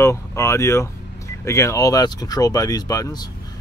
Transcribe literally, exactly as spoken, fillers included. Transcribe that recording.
Audio. Again, all that's controlled by these buttons.